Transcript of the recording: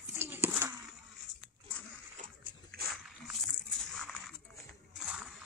See what.